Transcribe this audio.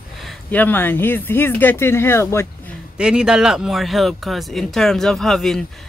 Yeah, man, he's getting help, but they need a lot more help because in terms of having